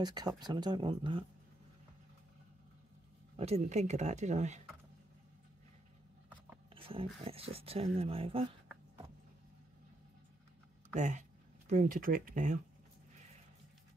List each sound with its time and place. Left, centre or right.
0.0 s speech: centre
3.3 s speech: right
6.7 s speech: right
11.0 s speech: right